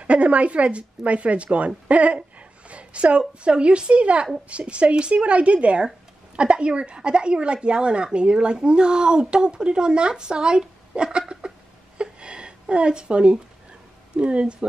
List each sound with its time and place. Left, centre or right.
0.0 s a woman's voice: right
12.0 s a sound: right
14.1 s speech: right